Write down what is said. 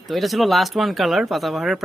তো এটা ছিল last one colour পাতাবাহারের।